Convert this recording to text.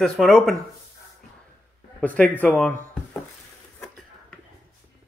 This one open. What's taking so long?